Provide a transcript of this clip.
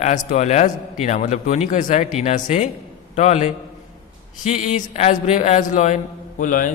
As tall as Tina, मतलब Tony कैसा है? टीना से टॉल है। He is as brave as lion, वो लॉयन।